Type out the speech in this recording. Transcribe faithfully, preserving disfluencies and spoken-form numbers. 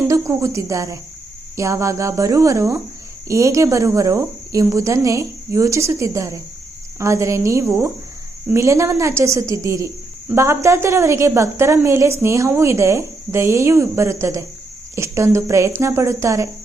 ಎಂದು ಕೂಗುತ್ತಿದ್ದಾರೆ. ಯಾವಾಗ ಬರುವರೋ, ಹೇಗೆ ಬರುವರೋ ಎಂಬುದನ್ನೇ ಯೋಚಿಸುತ್ತಿದ್ದಾರೆ. ಆದರೆ ನೀವು ಮಿಲನವನ್ನಾಚರಿಸುತ್ತಿದ್ದೀರಿ. ಬಾಬ್ದಾದರವರಿಗೆ ಭಕ್ತರ ಮೇಲೆ ಸ್ನೇಹವೂ ಇದೆ, ದಯೆಯೂ ಬರುತ್ತದೆ. ಎಷ್ಟೊಂದು ಪ್ರಯತ್ನ ಪಡುತ್ತಾರೆ.